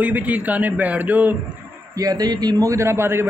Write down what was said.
कोई भी चीज़ खाने बैठ जाओ, ये ऐसे यतीमों की तरह बात।